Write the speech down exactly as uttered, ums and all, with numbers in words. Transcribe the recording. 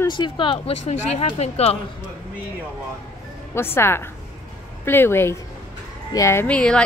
Ones you've got, which ones you haven't got? What Mia wants. What's that? Bluey. Yeah, Mia likes.